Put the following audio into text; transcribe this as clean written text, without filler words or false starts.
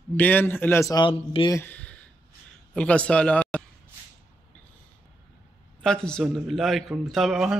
بين الأسعار بالغسالات. لا تنسونا باللايك والمتابعة.